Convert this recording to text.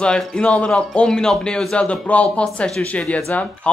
İnanıram 10.000 abunəyə özəl də Brawl Pass çəkilişi eləyəcəm.